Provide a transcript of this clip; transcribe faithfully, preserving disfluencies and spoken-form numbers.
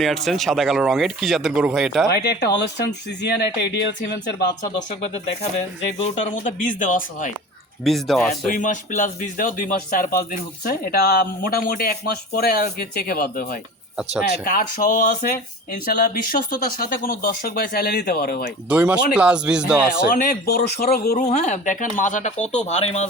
নিয়ে আসছেন সাদা কালো রঙের, কি জাতের গরু ভাই এটা? ভাই এটা একটা হলস্টাইন ফ্রিজিয়ান, একটা এডিএল সিমেন্সের বাচ্চা। দর্শক ভাইদের দেখাবেন যে গরুটার মধ্যে বীজ দেওয়া আছে ভাই। বীজ দেওয়া আছে। হ্যাঁ, দুই মাস প্লাস বীজ দেওয়া, দুই মাস চার পাঁচ দিন হচ্ছে। এটা মোটামুটি এক মাস পরে আর কি চেকে বাদ ভাই। হ্যাঁ, আচ্ছা আচ্ছা। কার্ড সহ আছে ইনশাল্লাহ। বিশ্বস্ততার সাথে কোনো দর্শক ভাই চাইলে নিতে পারে ভাই। দুই মাস অনেক- প্লাস বীজ দেওয়া আছে। হ্যাঁ, অনেক বড় সড়ো গরু। হ্যাঁ, দেখেন মাজাটা কত ভারী মাজা।